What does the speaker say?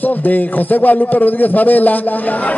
De José Guadalupe Rodríguez Favela.